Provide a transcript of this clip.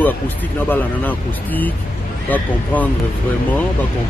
Acoustique na balanda na acoustique, bacomprendre vraiment.